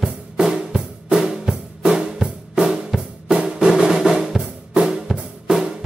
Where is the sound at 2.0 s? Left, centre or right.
Centre.